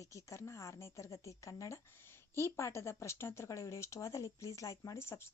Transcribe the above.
ಏಕೀಕರಣ, 6ನೇ ತರಗತಿ ಕನ್ನಡ. ಈ ಪಾಠದ ಪ್ರಶ್ನೋತ್ತರಗಳ ವಿಡಿಯೋ ಇಷ್ಟವಾದಲ್ಲಿ ಪ್ಲೀಸ್ ಲೈಕ್ ಮಾಡಿ, ಸಬ್ಸ್ಕ್ರೈಬ್.